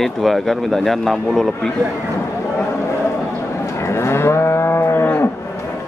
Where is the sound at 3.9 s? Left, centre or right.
Left.